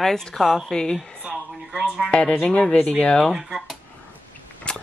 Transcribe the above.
Iced coffee, editing a video.